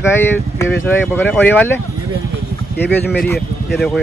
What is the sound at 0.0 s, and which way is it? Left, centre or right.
Speech, centre.